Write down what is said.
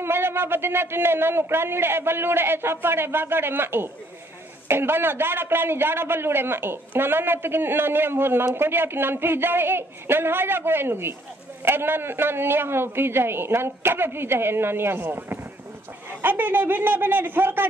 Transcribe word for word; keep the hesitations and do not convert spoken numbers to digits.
Maya ma badina tine nanu krani le ballu le sapare bagare mai. Bana jara krani jara ballu le mai. Nanana tikin naniam hor nan kondia ki nan pijai nan haja go enugi. E nan nan niya ho pijai nan kebe pijai nan niyan ho. Abine binne binne sarkar.